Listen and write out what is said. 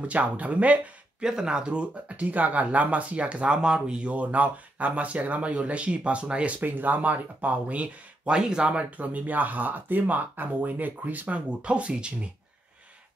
မကြဘူး။ဒါပေမဲ့ပြဿနာသူတို့အဓိကကလာမစီယာကစားသမားတွေရောနောက်လာမစီယာကစားသမားတွေရောလက်ရှိဘာစီလိုနာရဲ့စပိန်ကစားသမားတွေအပါဝင်ဝါရင်ကစားသမားတွေတော်တော်များများဟာအသင်းမှာအမဝင်နဲ့ဂရီစမန်ကိုထုတ်စေခြင်းနေ။